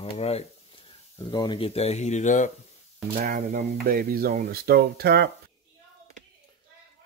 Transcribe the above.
All right, let's go on and get that heated up. Now that them babies on the stove top.